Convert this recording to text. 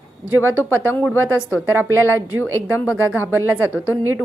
जेव्हा तो पतंग उडवत असतो तर आपल्याला जीव एकदम बघा घाबरला जातो, तो नीट.